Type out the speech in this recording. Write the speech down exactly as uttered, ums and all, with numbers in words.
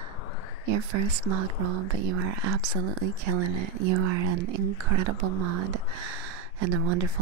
Your first mod role, but you are absolutely killing it. You are an incredible mod and a wonderful.